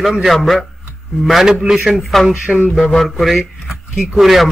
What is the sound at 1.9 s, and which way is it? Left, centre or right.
Speech, centre.